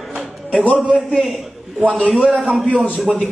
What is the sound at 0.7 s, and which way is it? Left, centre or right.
Speech, right.